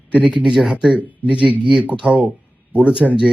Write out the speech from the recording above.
তিনি কি নিজের হাতে নিজে গিয়ে কোথাও বলেছেন যে